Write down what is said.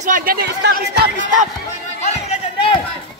One, stop, stop, stop!